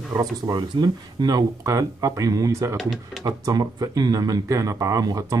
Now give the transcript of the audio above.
الرسول صلى الله عليه وسلم أنه قال: أطعموا نساءكم التمر فإن من كان طعامها التمر.